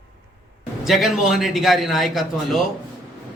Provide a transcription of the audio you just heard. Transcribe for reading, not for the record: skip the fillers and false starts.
జగన్మోహన్ రెడ్డి గారి నాయకత్వంలో.